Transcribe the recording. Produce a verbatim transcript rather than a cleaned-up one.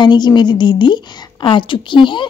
यानी कि मेरी दीदी आ चुकी हैं।